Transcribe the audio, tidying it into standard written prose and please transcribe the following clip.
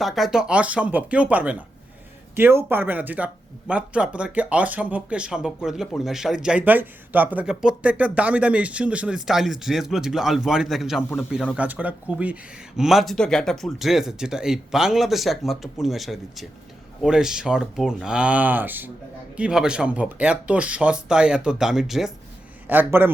টাকায় তো অসম্ভব, কেউ পারবে না, কেউ পারবে না, যেটা মাত্র আপনাদেরকে অসম্ভবকে সম্ভব করে দিল পূর্ণিমার শাড়ি জাহিদ ভাই। তো আপনাদেরকে প্রত্যেকটা দামি দামি এই সুন্দর সুন্দর স্টাইলিশ ড্রেসগুলো, যেগুলো অল বডিতে দেখেন সম্পূর্ণ পিটানো কাজ করা, খুবই মার্জিত গ্যাটাফুল ড্রেস, যেটা এই বাংলাদেশে একমাত্র পূর্ণিমার শাড়ি দিচ্ছে। ওরে সর্বনাশ, কিভাবে সম্ভব এত সস্তায় এত দামি ড্রেস একবারে।